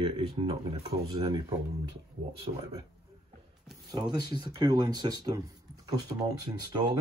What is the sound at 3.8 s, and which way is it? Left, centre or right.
Speech, centre.